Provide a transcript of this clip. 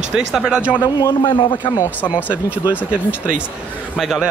23, na verdade, ela é um ano mais nova que a nossa. A nossa é 22, essa aqui é 23. Mas, galera,